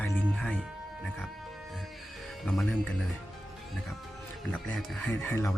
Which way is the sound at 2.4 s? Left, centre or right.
Centre.